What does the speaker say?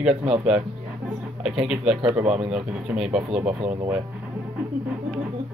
You got some health back. Yes. I can't get to that carpet bombing though because there's too many buffalo in the way.